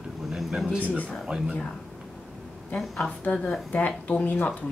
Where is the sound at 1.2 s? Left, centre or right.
Centre.